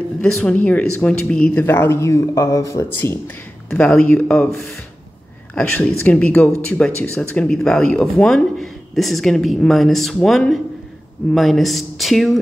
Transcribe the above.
This one here is going to be the value of, let's see, the value of, actually it's going to be go 2 by 2, so that's going to be the value of 1. This is going to be minus 1, minus 2.